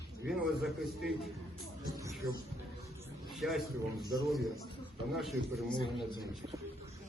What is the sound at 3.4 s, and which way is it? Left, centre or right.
Speech, centre.